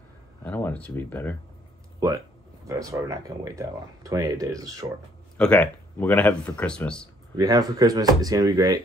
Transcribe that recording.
I don't want it to be bitter. What? That's why we're not going to wait that long. 28 days is short. Okay, we're going to have it for Christmas. We're going to have it for Christmas. It's going to be great.